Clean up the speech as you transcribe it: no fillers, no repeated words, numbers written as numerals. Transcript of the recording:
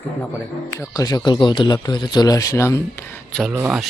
না করে। সকাল সকাল কবুতর লফটে হয়তো চলে আসলাম। চলো।